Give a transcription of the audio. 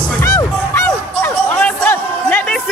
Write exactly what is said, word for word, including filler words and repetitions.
Oh, oh, oh. Let me see.